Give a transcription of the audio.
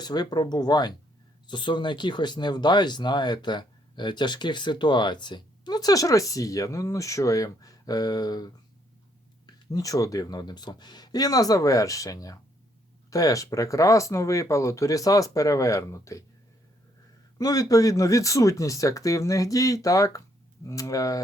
Випробувань, стосовно якихось невдач, знаєте, тяжких ситуацій. Ну, це ж Росія, ну що їм. Нічого дивного, одним словом. І на завершення. Теж прекрасно випало, Турісас перевернутий. Ну, відповідно, відсутність активних дій, так.